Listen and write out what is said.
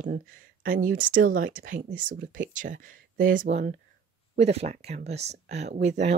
And you'd still like to paint this sort of picture. There's one with a flat canvas, without